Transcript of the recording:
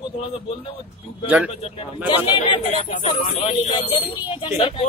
थोड़ा सा बोल दें, वो जनरेटर तो रखे सर, उसके लिए जरूरी है जनरेटर।